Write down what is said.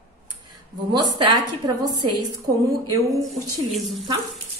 Vou mostrar aqui pra vocês como eu utilizo, tá?